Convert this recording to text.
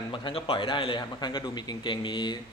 บางครั้งก็ปล่อยได้เลยครับบางครั้งก็ดูมีเกร็งๆมี